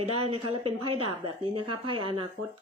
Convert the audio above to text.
ได้นะคะ และเป็นไพ่ดาบแบบนี้นะคะไพ่อนาคต